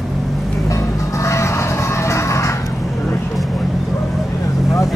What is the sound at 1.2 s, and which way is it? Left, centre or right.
Music, left.